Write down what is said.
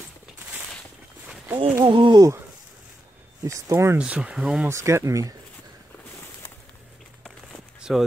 Oh, these thorns are almost getting me. So